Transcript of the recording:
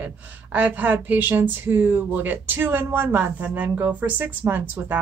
I've had patients who will get 2 in 1 month and then go for 6 months without.